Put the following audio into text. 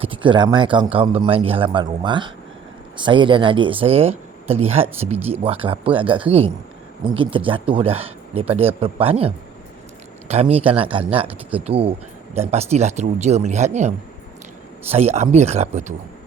Ketika ramai kawan-kawan bermain di halaman rumah, saya dan adik saya terlihat sebiji buah kelapa agak kering. Mungkin terjatuh dah daripada pelepahnya. Kami kanak-kanak ketika tu dan pastilah teruja melihatnya. Saya ambil kelapa tu.